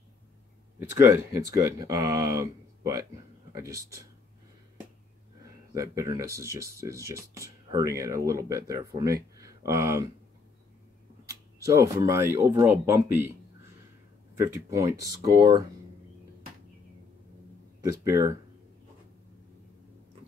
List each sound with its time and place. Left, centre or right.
0.7 s speech: centre
5.4 s speech: centre
11.6 s speech: centre
14.3 s speech: centre
18.0 s speech: centre